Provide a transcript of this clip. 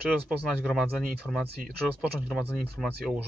Czy rozpocząć gromadzenie informacji o